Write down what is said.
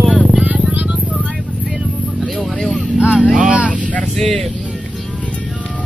Ngariung, ngariung. Ah, Oh, Persib.